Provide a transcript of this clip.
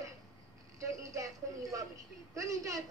Don't you dare call me rubbish. Don't you dare.